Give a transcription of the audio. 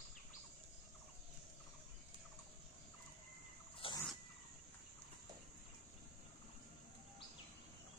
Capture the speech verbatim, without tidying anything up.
(no speech)